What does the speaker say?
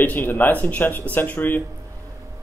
18th and 19th century.